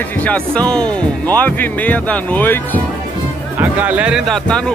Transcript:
Já são 9:30 da noite. A galera ainda tá no